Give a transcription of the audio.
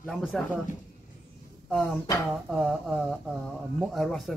Laat me zeggen, er was een